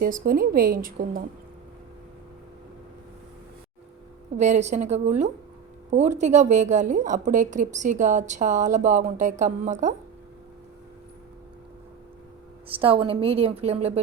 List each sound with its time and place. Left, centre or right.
0.0 s a woman's voice: right
4.4 s a woman's voice: right
12.6 s a woman's voice: right